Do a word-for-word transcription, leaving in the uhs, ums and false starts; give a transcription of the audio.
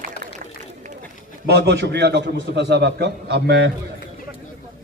बहुत बहुत शुक्रिया डॉक्टर मुस्तफ़ा साहब आपका। अब मैं।